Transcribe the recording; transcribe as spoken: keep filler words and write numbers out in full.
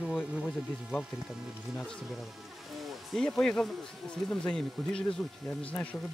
Вивозять десь два-три, там дванадцять собирали. І я поїхав слідом за ними, куди ж везуть, я не знаю, що робити.